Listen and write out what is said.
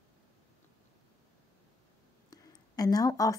And now